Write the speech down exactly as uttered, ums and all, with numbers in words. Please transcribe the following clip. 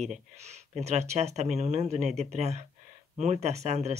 Pentru aceasta, minunându-ne de prea multa sandră.